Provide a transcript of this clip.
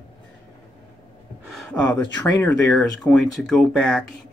The trainer there is going to go back.